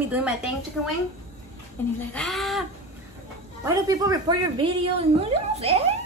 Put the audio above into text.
Doing my thing, chicken wing. And he's like, "Ah, why do people report your videos?" No, yo no sé.